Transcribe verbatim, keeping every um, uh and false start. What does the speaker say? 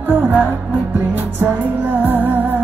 ก็รักไม่เปลี่ยนใจเลย